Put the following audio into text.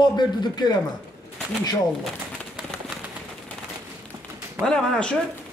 Berdi deb kelaman. Inshaalloh. Mana shu.